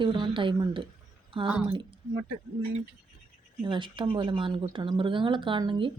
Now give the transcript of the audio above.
വിടാൻ ടൈമുണ്ട്, 6 മണി. ഇഷ്ടം പോലെ മാൻകൂട്ടമാണ്. മൃഗങ്ങളെ കാണണമെങ്കിൽ.